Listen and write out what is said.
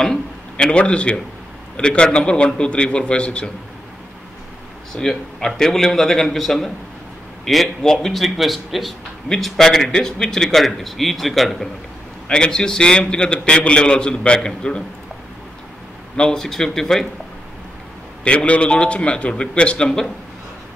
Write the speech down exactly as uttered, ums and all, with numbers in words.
And what is here? Record number one two three four five six seven. So ఆ table ఏముంది అదే కనిపిస్తుంది. ఏ which request it is, which packet it is, which record it is, each record అన్నట్టు. I can see same thing at the table level also in the back end. చూడు, now six fifty five table లెవెల్లో చూడొచ్చు. చూడు, request number.